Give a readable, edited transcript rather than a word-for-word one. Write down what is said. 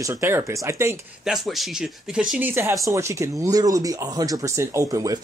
Or therapist. I think that's what she should, because she needs to have someone she can literally be 100% open with.